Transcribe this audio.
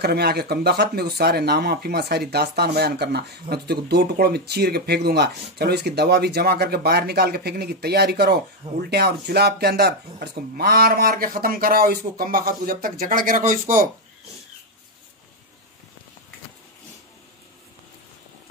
में आके कमबख्त मेरे को सारे नामा फीमा सारी दास्तान बयान करना, मैं तो तेरे को दो टुकड़ों में चीर के फेंक दूंगा। चलो इसकी दवा भी जमा करके बाहर निकाल के फेंकने की तैयारी करो, उल्टे और जुलाब के अंदर, और इसको मार मार के खत्म कराओ इसको कमबख्त को, जब तक जकड़ के रखो इसको।